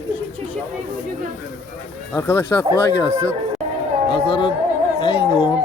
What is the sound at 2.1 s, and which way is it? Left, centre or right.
Speech, centre.